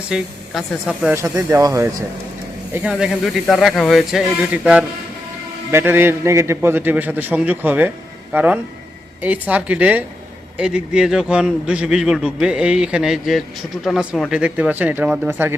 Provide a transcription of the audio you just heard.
সেই কাছের সাপ্লাইয়ের সাথে দেওয়া হয়েছে। এখানে দেখেন দুটি তার রাখা হয়েছে, এই দুটি তার ব্যাটারির নেগেটিভ পজিটিভের সাথে সংযোগ হবে, কারণ এই সার্কিটে এই দিক দিয়ে যখন 220 ভোল্ট ঢুকবে, এইখানে যে ছোটো ট্রান্সফরমারটি দেখতে পাচ্ছেন এটার মাধ্যমে সার্কিট।